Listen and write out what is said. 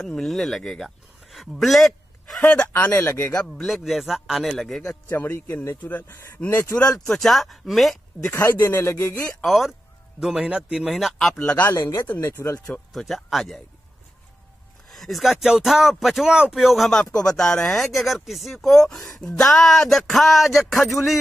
मिलने लगेगा, black head आने लगेगा, ब्लैक जैसा आने लगेगा, चमड़ी के नेचुरल त्वचा में दिखाई देने लगेगी। और 2 महीना 3 महीना आप लगा लेंगे तो नेचुरल त्वचा आ जाएगी। इसका चौथा और पांचवा उपयोग हम आपको बता रहे हैं कि अगर किसी को दाद, खाज, खजुली।